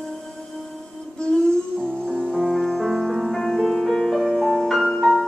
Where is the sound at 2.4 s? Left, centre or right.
Centre.